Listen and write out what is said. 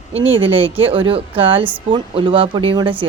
ഇനി ഇതിലേക്ക് ഒരു 1/4 സ്പൂൺ ഉലുവാപ്പൊടിയും കൂടെ.